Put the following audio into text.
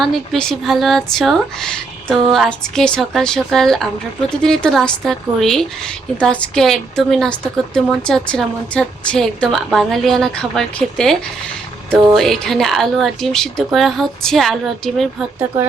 অনেক বেশি ভালো আছো। তো আজকে সকাল সকাল আমরা প্রতিদিনই তো নাস্তা করি, কিন্তু আজকে একদমই নাস্তা করতে মন চাচ্ছে না, মন চাচ্ছে একদম বাঙালিয়ানা খাবার খেতে। তো এখানে আলু আর ডিম সিদ্ধ করা হচ্ছে, আলু আর ডিমের ভর্তা করা।